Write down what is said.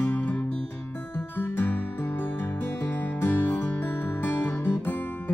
(no speech)